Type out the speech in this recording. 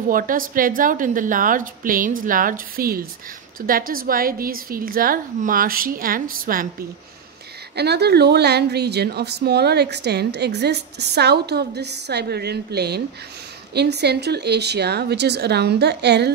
Water spreads out in the large plains, large fields. So that is why these fields are marshy and swampy. Another lowland region of smaller extent exists south of this Siberian plain in Central Asia, which is around the Aral.